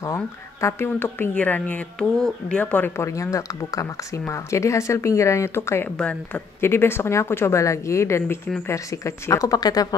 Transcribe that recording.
Tapi untuk pinggirannya itu dia pori-porinya nggak kebuka maksimal. Jadi hasil pinggirannya itu kayak bantet. Jadi besoknya aku coba lagi dan bikin versi kecil. Aku pakai teflon.